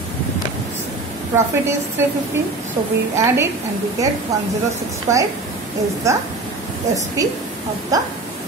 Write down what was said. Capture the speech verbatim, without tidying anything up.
Profit is three fifty, so we add it and we get one zero six five is the S P of the.